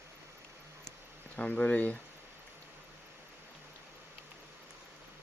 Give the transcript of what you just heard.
Tamam, böyle iyi.